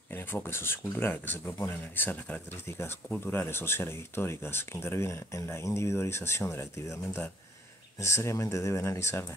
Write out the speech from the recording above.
El enfoque sociocultural, que se propone analizar las características culturales, sociales e históricas que intervienen en la individualización de la actividad mental, necesariamente debe analizar las